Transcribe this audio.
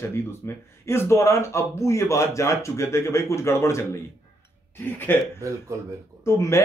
शदीद उसमें। इस दौरान अब्बू ये बात जांच चुके थे कि भाई कुछ गड़बड़ चल रही है, ठीक है, बिल्कुल बिल्कुल। तो मैं